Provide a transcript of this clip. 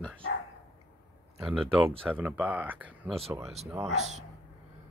And the dog's having a bark. That's always nice.